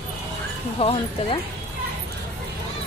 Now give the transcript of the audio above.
బాగుంది కదా.